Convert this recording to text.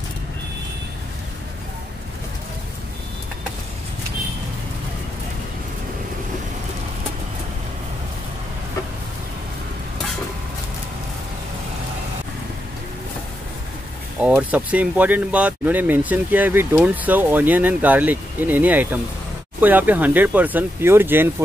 और सबसे इम्पोर्टेंट बात इन्होंने मेंशन किया है, we don't serve onion and garlic in any item. आपको यहाँ पे 100% प्योर जैन फूड।